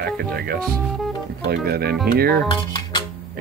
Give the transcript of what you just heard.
Package, I guess. Plug that in here.